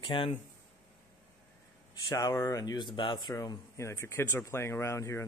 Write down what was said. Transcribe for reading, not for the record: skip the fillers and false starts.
Can shower and use the bathroom. You know, if your kids are playing around here.